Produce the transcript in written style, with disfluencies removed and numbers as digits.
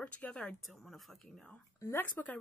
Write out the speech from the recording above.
Work together? I don't want to fucking know. Next book I